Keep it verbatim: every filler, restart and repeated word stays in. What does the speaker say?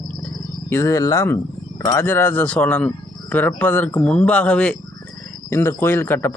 இதுவெல்லாம் ராஜராஜ சோழன் பிறப்பதற்கு முன்பாகவே இந்த கோயில் கட்டப்பட்டது.